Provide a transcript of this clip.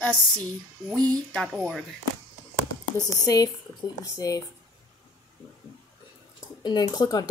Scwii.org. This is safe, completely safe. And then click on